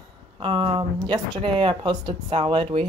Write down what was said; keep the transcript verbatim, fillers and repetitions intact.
Um, yesterday I posted salad. We